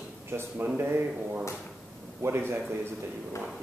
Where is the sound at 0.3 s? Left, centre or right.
Right.